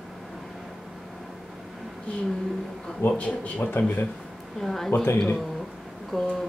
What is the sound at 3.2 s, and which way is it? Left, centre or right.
Speech, left.